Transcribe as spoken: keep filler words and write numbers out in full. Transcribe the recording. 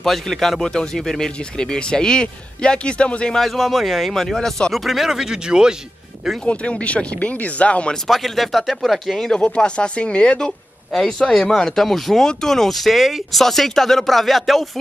Pode clicar no botãozinho vermelho de inscrever-se aí. E aqui estamos em mais uma manhã, hein, mano? E olha só, no primeiro vídeo de hoje, eu encontrei um bicho aqui bem bizarro, mano. Esse pá que ele deve estar até por aqui ainda, eu vou passar sem medo. É isso aí, mano, tamo junto, não sei. Só sei que tá dando pra ver até o fundo.